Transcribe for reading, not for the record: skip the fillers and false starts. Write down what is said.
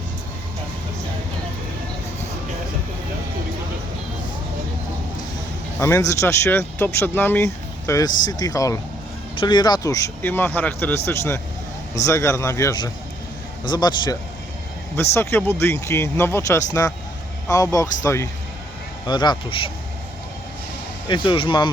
A w międzyczasie to przed nami to jest City Hall, czyli ratusz, i ma charakterystyczny zegar na wieży. Zobaczcie, wysokie budynki, nowoczesne, a obok stoi ratusz. I tu już mamy.